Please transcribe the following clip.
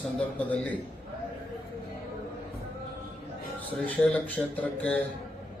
ಸಂದರ್ಭದಲ್ಲಿ ಶ್ರೀಶೈಲ ಕ್ಷೇತ್ರಕ್ಕೆ.